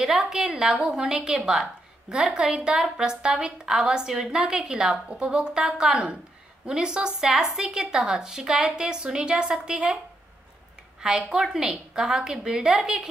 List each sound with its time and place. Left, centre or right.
0.0 s a woman's voice: centre
11.0 s a woman's voice: centre